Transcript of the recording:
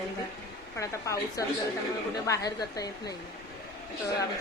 पण आता पाऊस चालू झाला, त्यामुळे कुठे बाहेर जाता येत नाही. तर.